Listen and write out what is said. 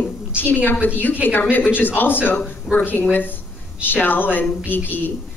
Teaming up with the UK government, which is also working with Shell and BP.